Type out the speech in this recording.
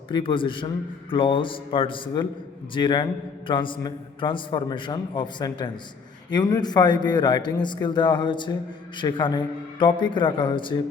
Preposition, clause, participle, gerund, transformation of sentence. Unit 5-এ writing skill দেওয়া হয়েছে, সেখানে topic রাখা হয়েছে।